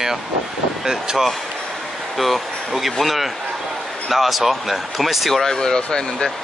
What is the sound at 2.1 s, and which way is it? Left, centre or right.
Speech, centre.